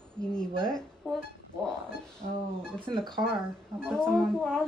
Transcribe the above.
You need what? Lip gloss. Oh, it's in the car. I'll put some on.